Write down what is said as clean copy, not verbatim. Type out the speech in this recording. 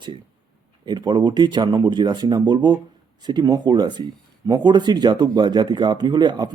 এর পরবর্তী 4 নম্বর যে রাশির নাম বলবো সেটি মকর রাশি। মকর রাশির জাতক বা জাতিকা আপনি হলে।